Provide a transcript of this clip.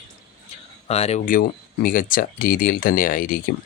ആരോഗ്യവും മികച്ച രീതിയിൽ തന്നെ ആയിരിക്കും.